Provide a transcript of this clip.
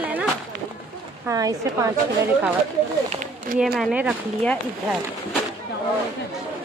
है ना, हाँ इसे 5 किलो लिखा हुआ। ये मैंने रख लिया इधर।